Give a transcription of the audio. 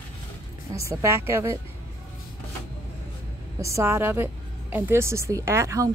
That's the back of it, the side of it, and this is the at-home